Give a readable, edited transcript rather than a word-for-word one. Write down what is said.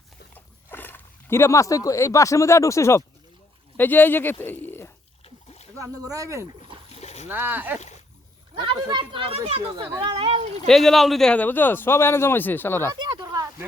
কিরে মাছ তো এই বাঁশের মধ্যে আর ঢুকছে সব। এই যে এই যে। না, এই যে লাল রুই দেখা যায়, বুঝছো? সব এনে জমাইছে শালারা।